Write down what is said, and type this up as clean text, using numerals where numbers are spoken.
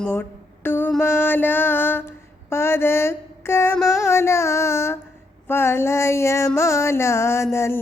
മൊട്ടുമാല പതക്കമാല വളയമാല.